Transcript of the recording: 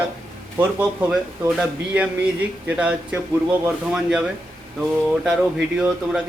4 pop হবে। তো ওটা BM music, যেটা হচ্ছে পূর্ব বর্ধমান যাবে। তো ওটারও ভিডিও তোমরা।